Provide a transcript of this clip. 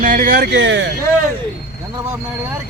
నాయుడు గారికి, చంద్రబాబు నాయుడు గారికి.